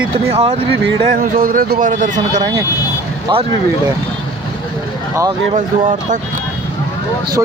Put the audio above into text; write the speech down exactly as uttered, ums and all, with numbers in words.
इतनी आज भी भीड़ है, सोच रहे दोबारा दर्शन कराएंगे, आज भी भीड़ है। आगे बस द्वार तक। सो।